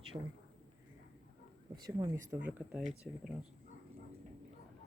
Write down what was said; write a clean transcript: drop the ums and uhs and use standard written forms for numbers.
По всьому місту вже катається відразу.